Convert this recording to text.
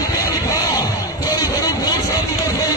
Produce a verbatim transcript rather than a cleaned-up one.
چودھری فاروق خان صاحب کی طرف۔